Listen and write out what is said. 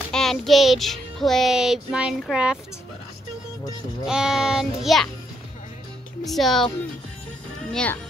And Gage play Minecraft. And yeah. So, yeah.